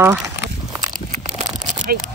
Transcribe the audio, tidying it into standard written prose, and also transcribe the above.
はい。